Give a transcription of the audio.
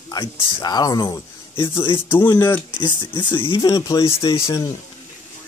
I don't know. It's doing that. It's even a PlayStation.